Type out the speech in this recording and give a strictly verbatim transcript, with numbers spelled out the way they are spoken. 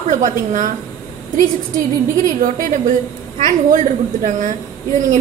டாப்பில் பார்த்தீங்கன்னா three sixty degree rotatable hand holder கொடுத்துட்டாங்க. இதை நீங்கள்.